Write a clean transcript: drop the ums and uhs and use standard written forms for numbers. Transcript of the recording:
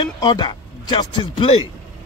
Order, Justice Blay.